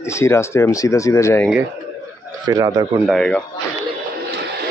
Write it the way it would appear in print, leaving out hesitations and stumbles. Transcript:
इसी रास्ते हम सीधा सीधा जाएंगे, फिर राधा कुंड आएगा।